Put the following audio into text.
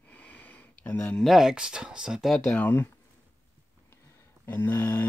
And then next, set that down. And then